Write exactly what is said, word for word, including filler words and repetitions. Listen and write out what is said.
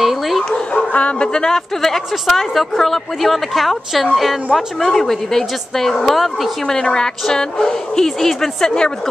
Daily. Um, but then after the exercise, they'll curl up with you on the couch and, and watch a movie with you. They just, they love the human interaction. He's, he's been sitting here with